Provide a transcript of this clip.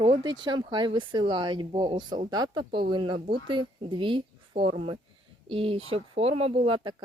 Родичам хай висилають, бо у солдата повинна бути дві форми. І щоб форма була така.